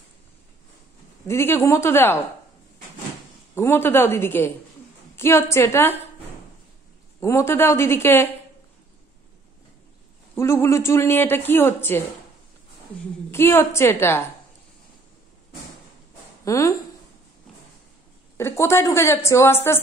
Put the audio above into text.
দিদিকে ঘুমোতে দাও, ঘুমোতে দাও দিদিকে। কি হচ্ছে এটা? ঘুমোতে দাও দিদিকে। উলু বুলু চুল নিয়ে এটা কি হচ্ছে? কি হচ্ছে এটা? এটা কোথায় ঢুকে যাচ্ছে ও আস্তে আস্তে?